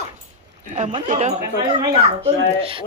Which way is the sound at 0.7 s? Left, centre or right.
Right.